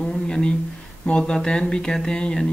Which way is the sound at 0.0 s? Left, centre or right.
Centre.